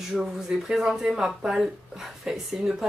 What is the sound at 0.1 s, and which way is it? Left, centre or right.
A woman's voice, centre.